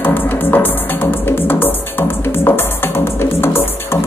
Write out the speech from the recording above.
(no speech)